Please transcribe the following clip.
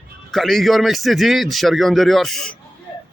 Kaleyi görmek istedi. Dışarı gönderiyor.